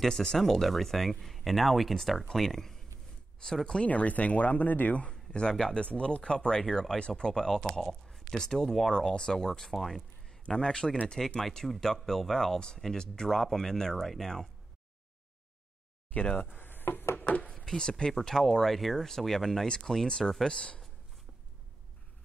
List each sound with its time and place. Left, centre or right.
0.0 s speech: centre
3.8 s speech: left
5.3 s speech: left; by 8.9 s centre
8.9 s speech: centre
10.5 s speech: centre
11.4 s speech: centre
16.1 s speech: left
16.5 s chopping: left
17.2 s chopping: left
17.7 s speech: centre